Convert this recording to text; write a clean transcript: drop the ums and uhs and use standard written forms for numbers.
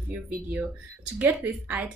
Review video. To get this item.